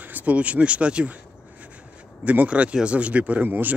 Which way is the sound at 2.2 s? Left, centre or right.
Right.